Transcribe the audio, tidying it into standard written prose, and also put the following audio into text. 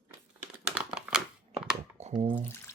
넣고.